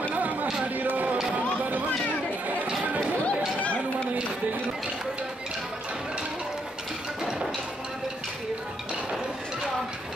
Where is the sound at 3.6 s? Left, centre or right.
Left.